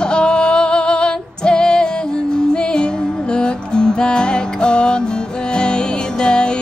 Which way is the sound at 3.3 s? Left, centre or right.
Left.